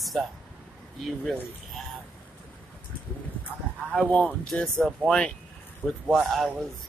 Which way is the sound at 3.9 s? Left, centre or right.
Centre.